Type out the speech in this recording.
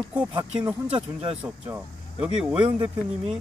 결코 바퀴는 혼자 존재할 수 없죠. 여기 오혜훈 대표님이